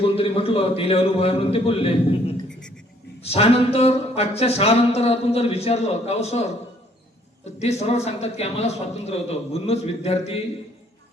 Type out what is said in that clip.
कोणतरी म्हटलं, त्याला अनुभव आहे म्हणून ते बोलले. 6 नंतर, 5च्या शाळानंतर आपण जर विचारलं का हो सर, तर ते सरळ सांगतात की आम्हाला स्वातंत्र्य होतं म्हणूनच विद्यार्थी.